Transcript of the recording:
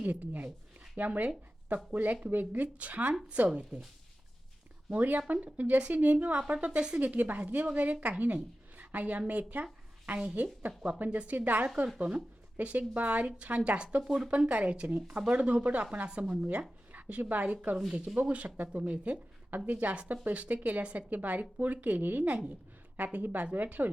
घेतली आहे. यामुळे तक्कूला एक वेगळी छान चव येते. मोहरी आपण जशी नेहमी वापरतो तशीच घेतली, भाजली वगैरे काही नाही. आणि या मेथ्या आणि हे तक्कू आपण जशी डाळ करतो ना तशी एक बारीक छान, जास्त पूड पण करायची नाही, आबडधोबड आपण असं म्हणूया, अशी बारीक करून घ्यायची. बघू शकता तुम्ही इथे अगदी जास्त पेस्ट केल्यासारखी बारीक पूड केलेली नाही आहे. आता ही बाजूला ठेवली.